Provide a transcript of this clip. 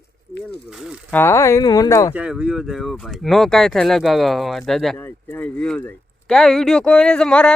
એનું કરું એમ. હા, એનું મંડાવા. ક્યાંય વયો જાય ઓ ભાઈ. નો કાંઈ થાય લગાવવા દાદા. ક્યાંય વયો જાય. કાંઈ વિડીયો કોઈ નહીં તો મારા.